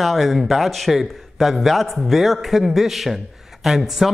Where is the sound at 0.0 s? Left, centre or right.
Centre.